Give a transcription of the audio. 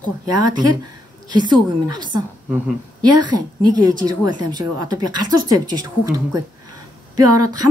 Яагаад тэгэхээр хэлсэн үгийг минь авсан. Яах юм? Нэг ээж эргүү болоо юм шиг одоо би галзуурсан явж шít хүүхд өгөхгүй. Би ороод.